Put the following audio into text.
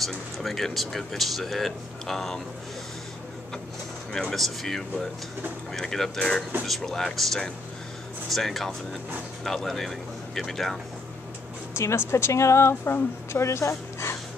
And I've been getting some good pitches to hit. I mean, I miss a few, but I mean, I get up there, just relax, staying confident, not letting anything get me down. Do you miss pitching at all from Georgia Tech?